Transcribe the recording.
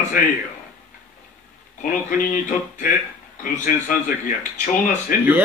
ませんよ。この国にとって軍船3隻や貴重な戦力。